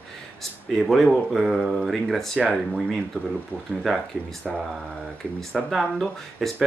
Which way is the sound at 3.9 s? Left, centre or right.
Centre.